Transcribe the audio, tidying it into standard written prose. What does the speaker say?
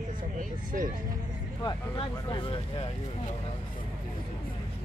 Somewhere to sit. What? Yeah, you were.